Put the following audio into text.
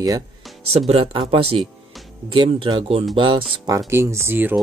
Ya, seberat apa sih game Dragon Ball Sparking Zero?